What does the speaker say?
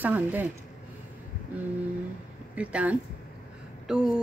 속상한데, 일단 또.